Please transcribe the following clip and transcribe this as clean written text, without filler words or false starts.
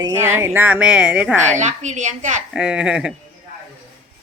อย่างเงี้ยเห็นหน้าแม่ได้ถ่าย รักพี่เลี้ยงจัด เออ